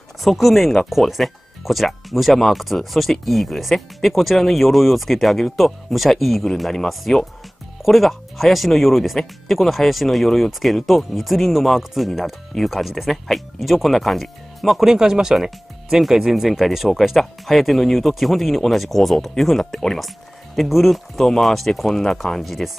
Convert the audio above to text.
側面がこうですね。こちら、武者マーク2、そしてイーグルですね。で、こちらの鎧をつけてあげると、武者イーグルになりますよ。これが林の鎧ですね。で、この林の鎧をつけると、密林のマーク2になるという感じですね。はい。以上こんな感じ。まあ、これに関しましてはね、前回、前々回で紹介したハヤテのニューと基本的に同じ構造という風になっております。で、ぐるっと回してこんな感じです。